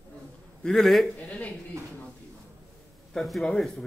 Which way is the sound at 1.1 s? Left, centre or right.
Left.